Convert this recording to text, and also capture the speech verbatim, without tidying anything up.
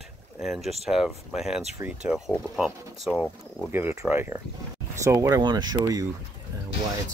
and just have my hands free to hold the pump. So we'll give it a try here. So what I want to show you uh, why it's